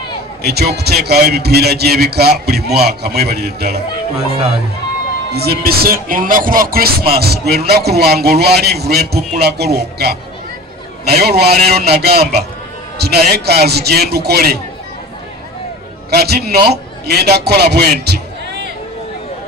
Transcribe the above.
Ekyokuteekawo emipiira gy'ebika buli mwaka, mwebalire ddala. Nze mbise mu lunaku lwa Christmas, lwe lunaku lwange olwa leave lwempummulako lwokka, naye olwaleero nagamba nti naye kanzije ndukole. Kati nno ŋŋenda kukola bwe nti.